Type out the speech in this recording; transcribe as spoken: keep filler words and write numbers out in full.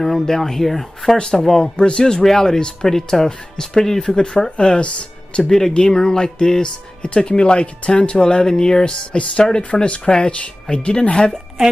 Room down here. First of all, Brazil's reality is pretty tough. It's pretty difficult for us to build a game room like this. It took me like ten to eleven years. I started from the scratch. I didn't have